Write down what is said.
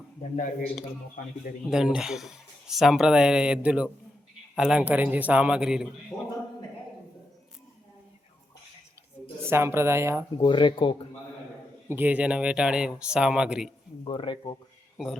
దండారి వేడుకలు మోకానికి ధరించే దండ. వస్తువులు. సాంప్రదాయ ఎద్దులు అలంకరించే సామాగ్రిలు. సాంప్రదాయ గొర్రె కోక్. గిరిజన వేటాడే సామాగ్రి. గొర్రె కోక్. గొర్రె.